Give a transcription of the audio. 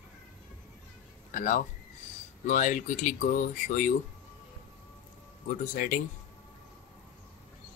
Allow. Now I will quickly go show you. Go to setting.